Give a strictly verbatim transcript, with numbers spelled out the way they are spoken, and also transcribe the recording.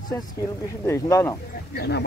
Quatrocentos quilos, bicho desse, não dá não. É, não.